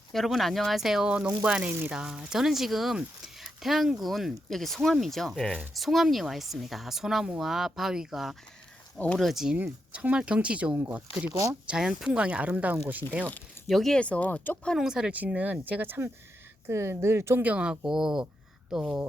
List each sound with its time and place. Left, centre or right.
0.1 s speech: centre
3.4 s a sound: centre
4.0 s speech: centre
9.9 s speech: centre
11.3 s speech: right
11.7 s speech: centre
13.7 s speech: centre
14.0 s speech: centre
14.8 s speech: centre
15.1 s speech: right
16.6 s speech: right
17.4 s speech: centre
17.9 s speech: centre